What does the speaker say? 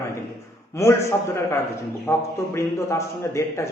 চিনব, মূল শব্দটার কারণে চিনব। ভক্তবৃন্দ তার সঙ্গে দেড়টা।